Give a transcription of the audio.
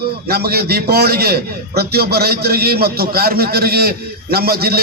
ನಮಗೆ ದೀಪಾವಳಿಗೆ ಪ್ರತಿಯೊಬ್ಬ ರೈತರಿಗೆ ಮತ್ತು ಕಾರ್ಮಿಕರಿಗೆ ನಮ್ಮ ಜಿಲ್ಲೆ.